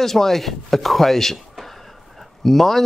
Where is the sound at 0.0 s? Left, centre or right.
Centre.